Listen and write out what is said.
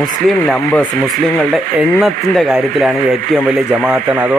മുസ്ലിം numbers, മുസ്ലിങ്ങളുടെ എണ്ണത്തിന്റെ കാര്യത്തിലാണ് ഏറ്റവും വലിയ ജമാഅത്താണ്.